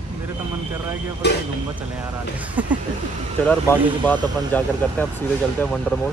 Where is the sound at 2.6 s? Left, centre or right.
Centre.